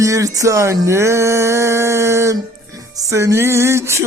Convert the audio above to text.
Bir tanem seni.